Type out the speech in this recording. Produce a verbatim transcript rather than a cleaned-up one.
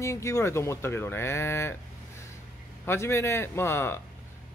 人気ぐらいと思ったけどね。はじめね、まあ。